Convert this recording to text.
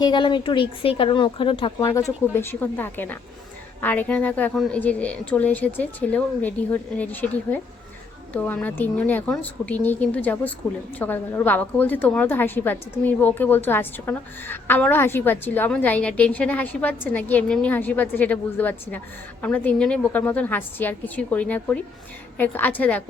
গেলাম একটু রিক্সেই, কারণ ওখানেও ঠাকুমার কাছে খুব বেশিক্ষণ থাকে না। আর এখানে দেখো এখন এই যে চলে এসেছে ছেলেও রেডি সেডি হয়ে। তো আমরা তিনজনে এখন স্কুটি নিয়ে কিন্তু যাবো স্কুলে সকালবেলা। ওর বাবাকে বলছি তোমারও তো হাসি পাচ্ছে, তুমি ওকে বলছো হাসছো কেন? আমারও হাসি পাচ্ছিলো, আমার জানি না টেনশনে হাসি পাচ্ছে নাকি এমনি এমনি হাসি পাচ্ছে সেটা বুঝতে পারছি না। আমরা তিনজনেই বোকার মতন হাসছি, আর কিছুই করি না করি। আচ্ছা দেখো।